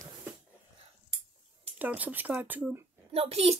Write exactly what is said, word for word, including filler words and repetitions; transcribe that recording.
Don't subscribe to him. No, please.